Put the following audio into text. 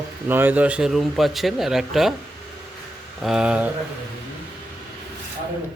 9-10-এর room পাচ্ছেন আর একটা।